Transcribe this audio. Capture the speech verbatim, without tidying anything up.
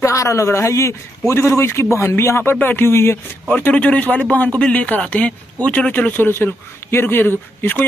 प्यारा लग रहा है ये। वो देखो देखो इसकी बहन भी यहाँ पर बैठी हुई है। और चलो चलो इस वाले बहन को भी लेकर आते हैं। वो चलो चलो चलो चलो, ये रुको ये रुको, इसको।